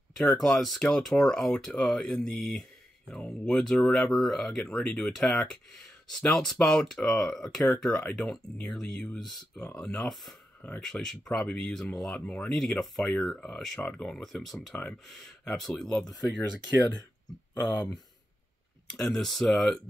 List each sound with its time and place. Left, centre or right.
0.1 s speech: centre
14.7 s speech: centre
18.9 s speech: centre